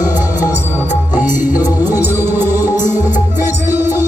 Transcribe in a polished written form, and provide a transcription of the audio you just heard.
तीनों लोक में तू।